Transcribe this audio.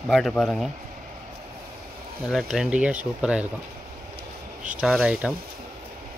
Border பாருங்கள், நல்லா ட்ரெண்டிங்காக சூப்பராக இருக்கும். Star item.